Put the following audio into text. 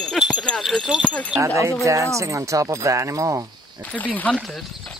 Are they dancing on top of the animal? They're being hunted.